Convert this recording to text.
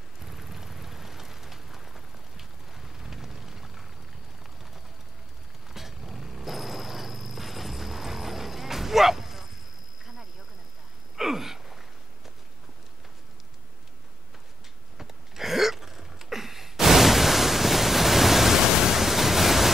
かなり良くなった。